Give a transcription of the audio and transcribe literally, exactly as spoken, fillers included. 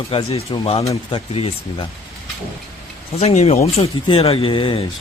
까지 좀 많은 부탁드리겠습니다. 사장님이 엄청 디테일하게.